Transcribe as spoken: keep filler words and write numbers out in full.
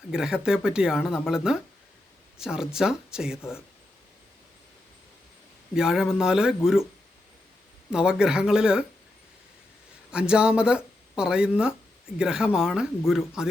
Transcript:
ഗ്രഹത്തെ പറ്റിയാണ് നമ്മളിന്ന് ചർച്ച ചെയ്യുന്നത്. വ്യാഴമെന്നാൽ ഗുരു. നവഗ്രഹങ്ങളിൽ അഞ്ചാമത് പറയുന്ന ഗ്രഹമാണ് ഗുരു.